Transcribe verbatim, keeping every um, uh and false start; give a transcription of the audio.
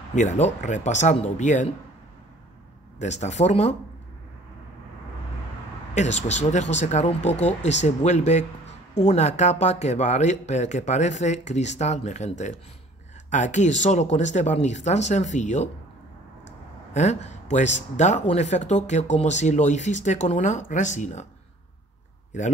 Míralo, repasando bien de esta forma. Y después lo dejo secar un poco y se vuelve una capa que, que parece cristal, mi gente. Aquí solo con este barniz tan sencillo, ¿eh? Pues da un efecto que como si lo hiciste con una resina. Míralo.